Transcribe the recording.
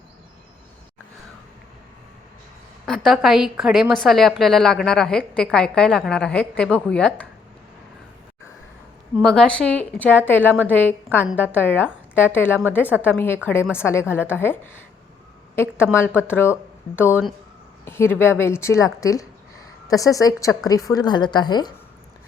आता काही खडे मसाले आपल्याला लागणार आहेत, ते काय काय लागणार आहेत ते बघूयात. मगाशी ज्या तेलामध्ये कांदा तळला त्या तेलामध्येच आता मी हे खडे मसाले घालत आहे. एक तमालपत्र, 2 हिरव्या वेलची लागतील, तसेच एक चक्रीफूल घालत आहे.